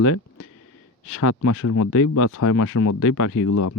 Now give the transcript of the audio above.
7 মাসের মধ্যেই বা 6 মাসের মধ্যেই পাখিগুলো।